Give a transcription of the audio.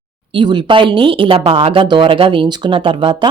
ఈ ఉల్లిపాయల్ని ఇలా బాగా దోరగా వేయించుకున్న తర్వాత